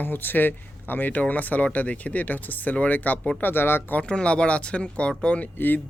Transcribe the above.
হচ্ছে আমি এটা ওড়না সালোয়ারটা দেখিয়ে দিই। এটা হচ্ছে সালোয়ারের কাপড়টা। যারা কটন লাভার আছেন, কটন ঈদ।